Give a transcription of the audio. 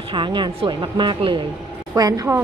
คะ งานสวยมากๆเลย แหวนทอง